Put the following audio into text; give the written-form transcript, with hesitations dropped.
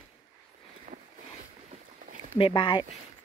บ๊ายบาย